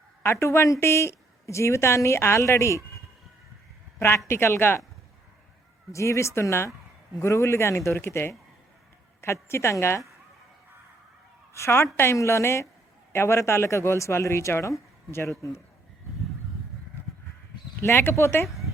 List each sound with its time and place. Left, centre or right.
0.2 s a woman's voice: left
4.3 s speech: left
5.9 s a woman's voice: left
11.5 s speech: left
17.8 s speech: left